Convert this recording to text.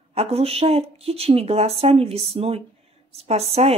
Оглушает птичьими голосами весной, спасая.